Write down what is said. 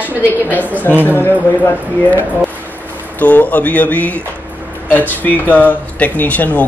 में देके पैसे। सर से मैंने वही बात की है। और तो अभी अभी HP का टेक्नीशियन हो।